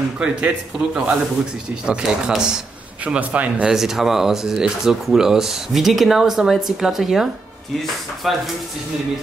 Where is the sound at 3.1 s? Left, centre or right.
Right.